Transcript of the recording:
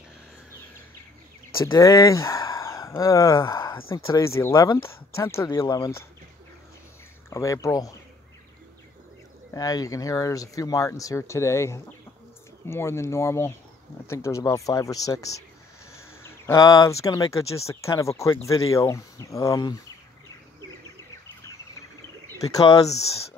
Today, I think today's the 11th, 10th or the 11th of April. Yeah, you can hear there's a few martins here today, more than normal. I think there's about 5 or 6. I was going to make just a kind of a quick video because